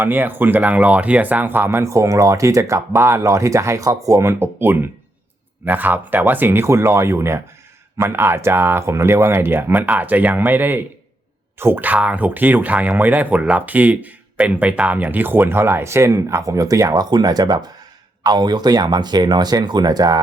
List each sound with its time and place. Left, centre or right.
0.0 s speech: right